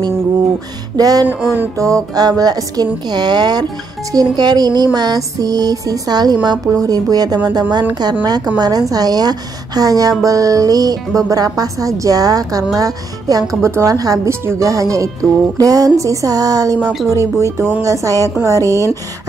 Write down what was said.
Minggu. Dan untuk skincare ini masih sisa 50.000 ya teman-teman, karena kemarin saya hanya beli beberapa saja karena yang kebetulan habis juga hanya itu. Dan sisa 50.000 itu nggak saya keluarin.